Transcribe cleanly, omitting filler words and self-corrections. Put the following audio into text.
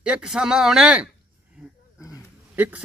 इक समां औना ऐ, इक।